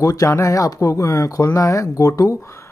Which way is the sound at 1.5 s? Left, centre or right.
Left.